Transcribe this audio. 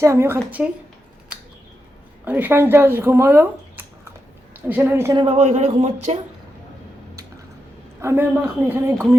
আমিও খাচ্ছি। আর ঈশান জাস্ট ঘুমালো। ঈশানের বাবা ওই ঘরে ঘুমোচ্ছে, আমি আর মা এখন এখানে ঘুমিয়ে।